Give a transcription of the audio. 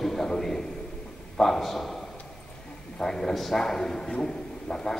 Più calorie. Falso. Fa ingrassare di più la pasta.